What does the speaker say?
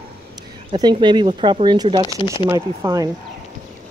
I think maybe with proper introduction she might be fine.